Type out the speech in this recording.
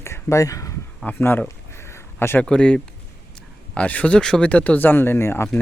ভাই, আপনার আশা করি আর সুযোগ সুবিধা তো জানলেনই আপনি।